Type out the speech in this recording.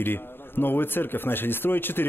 Новую церковь начали строить 4